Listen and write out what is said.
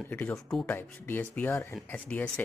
It is of two types, DSBR and SDSA.